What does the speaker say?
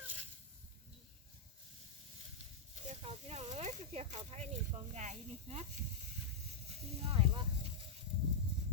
เกี่ยวเขาพี่น้องเอ้ยเกี่ยวเขาไผ่นี่กองใหญ่นี่ฮะ นี่ง่ายบ่